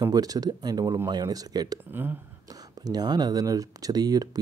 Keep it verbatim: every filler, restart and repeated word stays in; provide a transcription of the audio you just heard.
പൊരിച്ചത്, അതിന്റെ മുകളിൽ മയോണൈസൊക്കെ ആയിട്ട്. അപ്പം ഞാൻ അതിനൊരു ചെറിയൊരു.